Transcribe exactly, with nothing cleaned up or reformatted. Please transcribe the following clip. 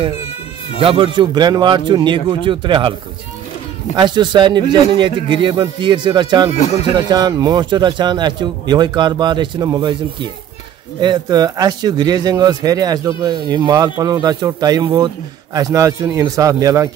जबड़ ब्रेनवार नीगू त्रे हल्क। अस सारने बिचारन ये गरीबन तीर रचान, गुपन रचान, मोश रचान, अस योहे कारबार, अस मुलाजिम कह। तो अस ग्रेजिंग हेर, अस दोप यह माल पनुन रचो, टाइम वोत, अस न इंसाफ मिलान।